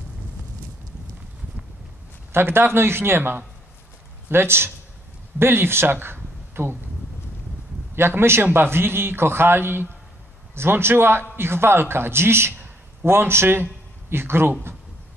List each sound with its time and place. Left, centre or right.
2.3 s a man's voice: right
7.9 s a man's voice: right